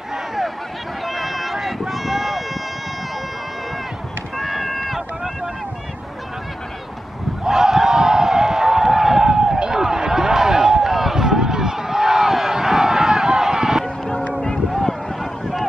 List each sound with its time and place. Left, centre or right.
1.0 s run: centre
4.4 s run: centre
7.4 s a sound: centre
14.7 s run: centre